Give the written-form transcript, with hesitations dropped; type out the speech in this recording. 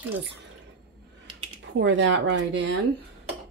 Just pour that right in.